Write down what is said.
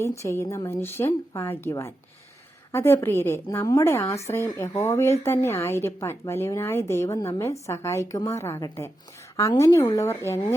ചെയ്യുന്ന മനുഷ്യൻ ഭാഗ്യവാൻ. അതേ പ്രിയരെ, നമ്മുടെ ആശ്രയം യഹോവയിൽ തന്നെ ആയിരിപ്പാൻ വലിയവനായ ദൈവം നമ്മെ സഹായിക്കുമാറാകട്ടെ. അങ്ങനെയുള്ളവർ എങ്ങനെ